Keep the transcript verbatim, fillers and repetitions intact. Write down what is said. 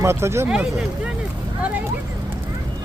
Atacağım nasıl? Eylül dönün. Oraya gidin.